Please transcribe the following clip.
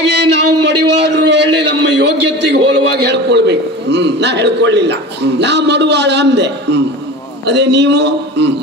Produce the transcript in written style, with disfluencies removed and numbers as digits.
ನಾವು ಮಡಿವಾಳರು ಹೇಳಿ ನಮ್ಮ ಯೋಗ್ಯತೆಗೆ ಹೋಲುವಾಗಿ ಹೇಳ್ಕೊಳ್ಬೇಕು. ನಾ ಹೇಳ್ಕೊಳ್ಳಿಲ್ಲ, ನಾ ಮಡಿವಾಳ ಅಂದೆ. ಅದೇ ನೀವು.